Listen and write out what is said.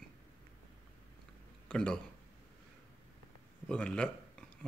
കണ്ടോ? അപ്പോൾ നല്ല.